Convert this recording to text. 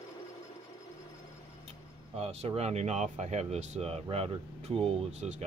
So rounding off, I have this router tool. It's got